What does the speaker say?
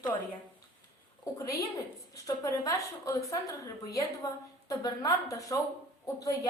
Історія. Українець, що перевершив Олександра Грибоєдова та Бернарда Шоу у плеяді.